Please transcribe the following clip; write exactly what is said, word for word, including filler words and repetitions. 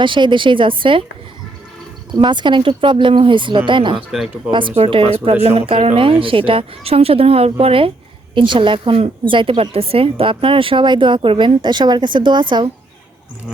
সেই দেশেই যাচ্ছে। মাঝখানে একটু প্রবলেম হয়েছিল, তাই না? মাঝখানে একটু প্রবলেম ছিল, পাসপোর্টের প্রবলেমের কারণে সেটা সংশোধন হওয়ার পরে ইনশাল্লাহ এখন যাইতে পারতেছে। তো আপনারা সবাই দোয়া করবেন, তাই সবার কাছে দোয়া চাও।